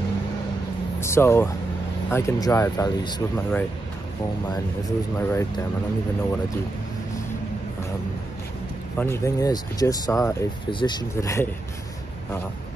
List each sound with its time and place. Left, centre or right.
1.0 s speech: centre
4.8 s speech: centre
8.9 s speech: centre